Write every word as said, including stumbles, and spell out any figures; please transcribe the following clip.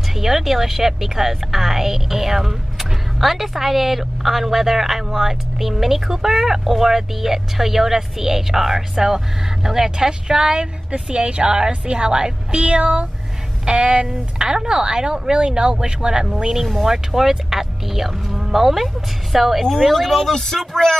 Toyota dealership because I am undecided on whether I want the Mini Cooper or the Toyota C H R. So I'm gonna test drive the C H R, see how I feel, and I don't know, I don't really know which one I'm leaning more towards at the moment. So it's really Ooh, look at all those Supras!